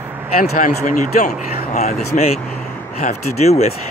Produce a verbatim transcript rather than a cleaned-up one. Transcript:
and times when you don't. Uh, this may have to do with